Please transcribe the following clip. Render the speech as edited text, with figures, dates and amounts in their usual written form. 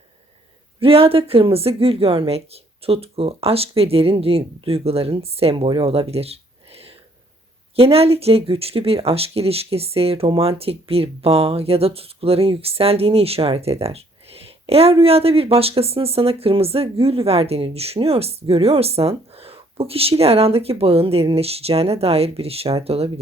Rüyada kırmızı gül görmek, tutku, aşk ve derin duyguların sembolü olabilir. Genellikle güçlü bir aşk ilişkisi, romantik bir bağ ya da tutkuların yükseldiğini işaret eder. Eğer rüyada bir başkasının sana kırmızı gül verdiğini görüyorsan, bu kişiyle arandaki bağın derinleşeceğine dair bir işaret olabilir.